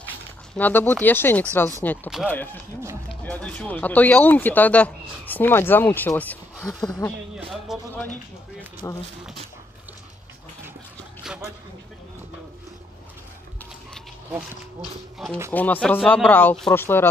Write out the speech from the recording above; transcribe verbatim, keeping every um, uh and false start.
Надо будет ошейник сразу снять только. Да, я все сниму. Я для чего? А то я Умки тогда снимать замучилась. Не, не, надо было позвонить, мы приехали. Ага. Собачка ничего не сделает. У нас разобрал в прошлый раз.